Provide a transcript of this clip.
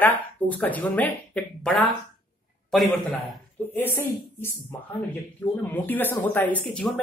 तो उसका जीवन में एक बड़ा परिवर्तन आया। तो ऐसे ही इस महान व्यक्तियों में मोटिवेशन होता है, इसके जीवन में।